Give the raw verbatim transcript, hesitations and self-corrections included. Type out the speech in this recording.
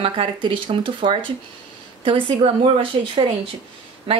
Uma característica muito forte. Então esse glamour eu achei diferente. Mas